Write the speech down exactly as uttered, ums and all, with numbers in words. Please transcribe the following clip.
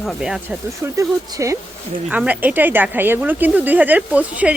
হবে। আচ্ছা, তো শুরুতে হচ্ছে আমরা এটাই দেখাই। এগুলো কিন্তু দুই হাজার পঁচিশের।